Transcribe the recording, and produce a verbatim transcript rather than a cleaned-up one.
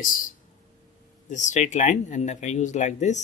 This straight line, and if I use like this.